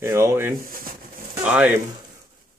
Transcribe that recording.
You know, and I'm